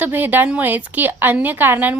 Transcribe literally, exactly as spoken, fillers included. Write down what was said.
मतभेदांमुळेच की अन्य कारणांमुळे.